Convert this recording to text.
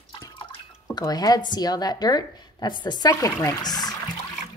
Go ahead, see all that dirt? That's the second rinse.